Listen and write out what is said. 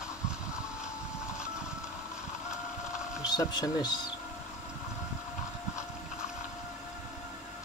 Receptionist.